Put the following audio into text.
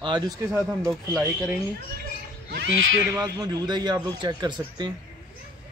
आज उसके साथ हम लोग फ्लाई करेंगे। ये पीस मेरे पास मौजूद है, ये आप लोग चेक कर सकते हैं।